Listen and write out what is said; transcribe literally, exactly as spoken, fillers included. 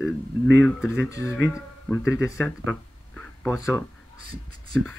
mil trezentos e vinte por trinta e sete, para posso simplificar.